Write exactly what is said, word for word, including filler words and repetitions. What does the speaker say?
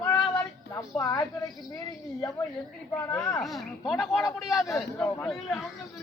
நம்ம ஆக்கணைக்கு மீறி இங்க எவன் எந்திரிப்பானா? தொட கூட முடியாது.